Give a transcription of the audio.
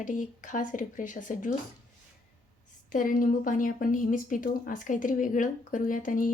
एक खास रिफ्रेश असं ज्यूस. तर निंबू पाणी आपण नेहमीच पितो, आज काहीतरी वेगळं करूयात आणि.